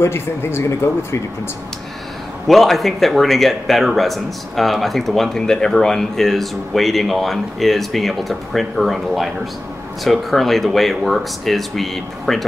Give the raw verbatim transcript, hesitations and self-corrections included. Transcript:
Where do you think things are gonna go with three D printing? Well, I think that we're gonna get better resins. Um, I think the one thing that everyone is waiting on is being able to print our own aligners. So currently the way it works is we print